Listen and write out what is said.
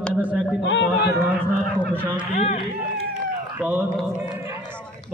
General secretary Mukhtar Patwal साहब को खुशामदीद। बहुत।